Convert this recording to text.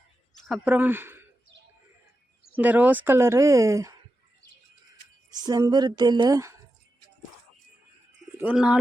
அப்புறம் இந்த rose colour செம்பருத்தியில் ஒரு 4.